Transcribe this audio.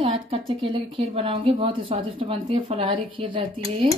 आज कच्चे केले की खीर बनाऊंगी, बहुत ही स्वादिष्ट बनती है, फलाहारी खीर रहती है ये।